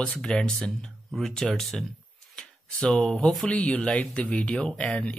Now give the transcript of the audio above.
Grandson, Richardson. So hopefully you liked the video, and